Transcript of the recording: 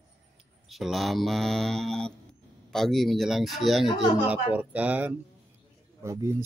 Selamat pagi menjelang siang, izin melaporkan Babin.